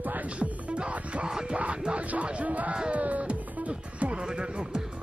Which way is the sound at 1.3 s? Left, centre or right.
Centre.